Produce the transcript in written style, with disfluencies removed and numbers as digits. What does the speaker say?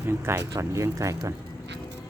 เลี้ยงไก่ก่อนเลี้ยงไก่ก่อน